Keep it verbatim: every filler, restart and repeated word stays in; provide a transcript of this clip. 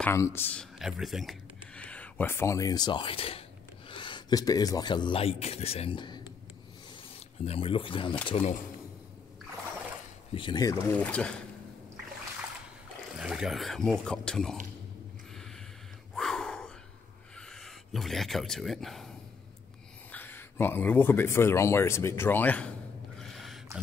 Pants, everything. We're finally inside. This bit is like a lake, this end. And then we're looking down the tunnel. You can hear the water. There we go, Morcott Tunnel. Whew. Lovely echo to it. Right, I'm gonna walk a bit further on where it's a bit drier.